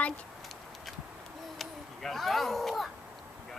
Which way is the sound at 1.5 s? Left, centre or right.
Centre.